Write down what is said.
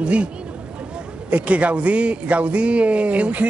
Es que Gaudí es...